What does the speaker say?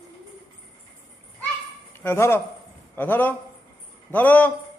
হ্যাঁ ধরো, হ্যাঁ, ধরো ধরো।